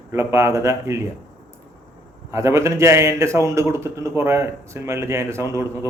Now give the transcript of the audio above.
ഉള്ള പാകത ഇല്ല. അതേപോലെ തന്നെ ജയന്റെ സൗണ്ട് കൊടുത്തിട്ടുണ്ട്, കുറേ സിനിമകളിൽ ജയന്റെ സൗണ്ട് കൊടുത്തിട്ടുണ്ട്.